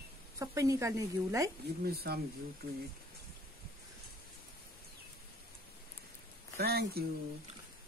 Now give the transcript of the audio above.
सबै निकाल्ने घिउलाई। Give me some ghee to eat. Thank you.